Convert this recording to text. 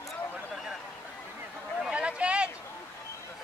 चलो चेंज।